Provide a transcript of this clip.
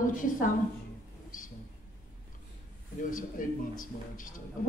Лучи сам. So, anyway, so 8 months more, just 8.